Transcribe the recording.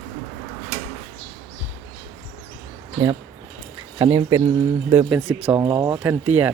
นี่ครับ คันนี้มันเป็นเดิมเป็น 12 ล้อแท่นเตี้ย